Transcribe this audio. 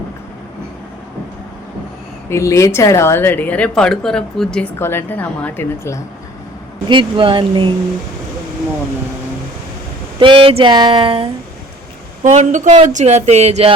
వీళ్ళు లేచాడు ఆల్రెడీ. అరే పడుకోరా, పూజ చేసుకోవాలంటే నా మాట వినట్లా. Good morning. Good morning. Teja, పండుకోవచ్చుగా Teja.